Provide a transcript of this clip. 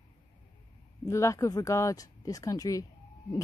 The lack of regard this country